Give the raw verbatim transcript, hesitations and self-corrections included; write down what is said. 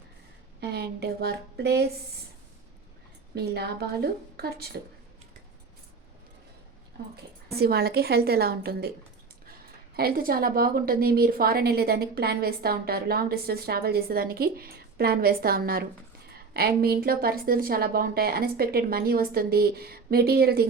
And work place, మీ లాభాలు, ఖర్చులు. Okay, వాళ్ళకి హెల్త్ ఎలా ఉంటుంది? హెల్త్ చాలా బాగుంటుంది. మీరు ఫారెన్ వెళ్ళేదానికి ప్లాన్ వేస్తూ ఉంటారు. Long distance travel చేసేదానికి ప్లాన్ వేస్తూ ఉన్నారు. అండ్ మీ ఇంట్లో పరిస్థితులు చాలా బాగుంటాయి. అన్ఎక్స్పెక్టెడ్ మనీ వస్తుంది. మెటీరియల్.